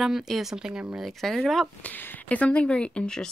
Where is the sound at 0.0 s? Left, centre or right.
Centre.